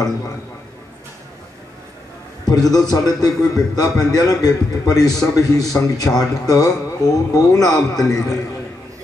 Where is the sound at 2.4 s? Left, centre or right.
Left.